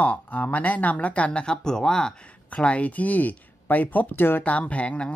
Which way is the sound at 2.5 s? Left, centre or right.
Left.